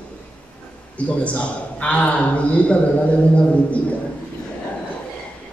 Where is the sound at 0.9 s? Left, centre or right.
Left.